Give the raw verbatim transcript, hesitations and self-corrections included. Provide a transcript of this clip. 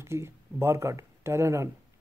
کی باہر کڈ، ٹیلنٹ ہنٹ۔